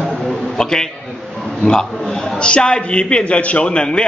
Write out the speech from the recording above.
OK，很好。下一题变成求能量。